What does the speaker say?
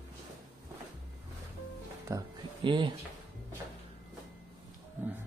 Так, и.